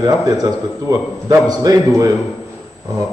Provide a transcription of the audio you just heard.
Attiecās pret to dabas veidojumu.